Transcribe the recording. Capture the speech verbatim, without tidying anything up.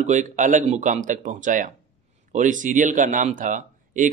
को एक अलग मुकाम तक पहुंचाया और इस सीरियल का नाम था। एक।